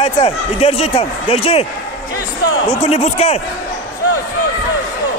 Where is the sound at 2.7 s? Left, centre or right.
Left.